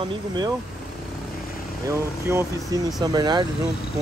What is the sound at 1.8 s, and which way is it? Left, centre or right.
Speech, centre.